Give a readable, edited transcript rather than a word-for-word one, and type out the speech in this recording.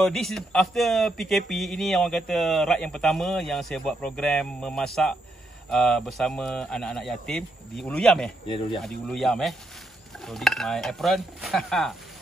So this is after PKP, ini orang kata ride yang pertama yang saya buat program memasak bersama anak-anak yatim di Ulu Yam eh. Ya, Ulu Yam. Di Ulu Yam eh. So this my apron.